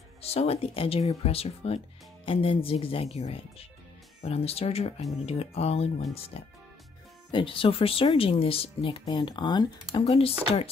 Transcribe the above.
Sew at the edge of your presser foot and then zigzag your edge. But on the serger, I'm going to do it all in one step. Good. So for serging this neckband on, I'm going to start